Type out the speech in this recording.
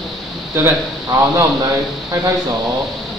对不对？好，那我们来拍拍手。